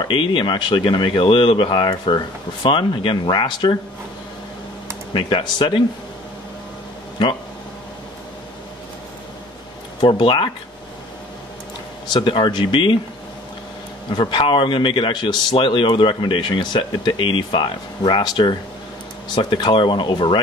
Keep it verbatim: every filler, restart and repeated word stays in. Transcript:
eighty. I'm actually gonna make it a little bit higher for, for fun. Again, raster. Make that setting. Oh. For black, set the R G B. And for power, I'm gonna make it actually slightly over the recommendation. I'm gonna set it to eighty-five. Raster, select the color I wanna overwrite.